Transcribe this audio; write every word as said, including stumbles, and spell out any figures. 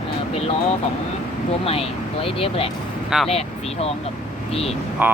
เออเป็นล้อของตัวใหม่ตัว เอส เอฟ แหละ อ้าว แลกสีทองกับพี่